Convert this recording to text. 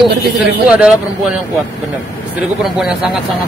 Istriku adalah perempuan yang kuat, benar. Istriku perempuan yang sangat-sangat.